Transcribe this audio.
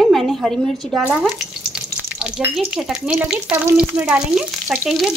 मैंने हरी मिर्च डाला है और जब ये चटकने लगे तब हम इसमें डालेंगे कटे हुए।